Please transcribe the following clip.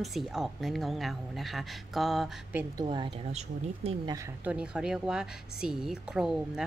สีออกเงินเงาๆนะคะ ก็เป็นตัวเดี๋ยวเราโชว์นิดนึงนะคะ ตัวนี้เขาเรียกว่าสีโครมนะ